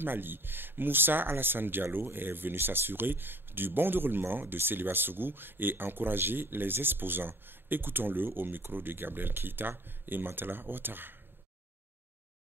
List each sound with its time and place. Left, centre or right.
0.0 s speech: right